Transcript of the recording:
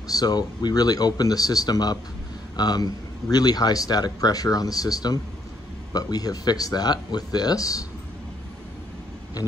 So we really opened the system up, really high static pressure on the system, but we have fixed that with this. And